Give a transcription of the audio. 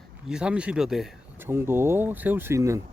2, 30여 대 정도 세울 수 있는.